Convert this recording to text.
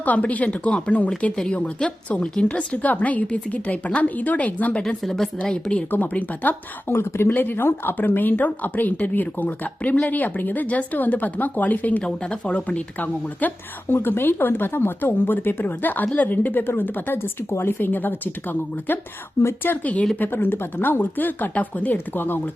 Competition இருக்கும் அப்படின்னு உங்களுக்கே தெரியும் உங்களுக்கு. ஸோ உங்களுக்கு இன்ட்ரெஸ்ட் இருக்கு அப்படின்னா யூபிஎஸ்சிக்கு ட்ரை பண்ணலாம். இதோட exam pattern, syllabus இதெல்லாம் எப்படி இருக்கும் அப்படின்னு பார்த்தா உங்களுக்கு ப்ரிலிமினரி ரவுண்ட், அப்புறம் மெயின் ரவுண்ட், அப்புறம் இன்டர்வியூ இருக்கும் உங்களுக்கு. ப்ரிலிமினரி அப்படிங்கிறது ஜஸ்ட் வந்து பார்த்தோம்னா குவாலிஃபைங் ரவுண்டாக தான் ஃபாலோ பண்ணிட்டு இருக்காங்க உங்களுக்கு. உங்களுக்கு மெயினில் வந்து பார்த்தா மொத்தம் 9 பேப்பர் வருது. அதில் 2 பேப்பர் வந்து பார்த்தா ஜஸ்ட் குவாலிஃபைங்காக தான் வச்சுட்டு இருக்காங்க உங்களுக்கு. மிச்சம் இருக்க 7 பேப்பர் வந்து பார்த்தோம்னா உங்களுக்கு கட் ஆஃப் வந்து எடுத்துக்குவாங்க உங்களுக்கு.